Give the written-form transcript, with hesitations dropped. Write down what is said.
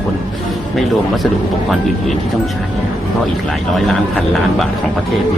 คน ไม่รวมวัสดุอุปกรณ์อื่น ๆ ที่ต้องใช้ก็อีกหลายร้อยล้านพันล้านบาทของประเทศ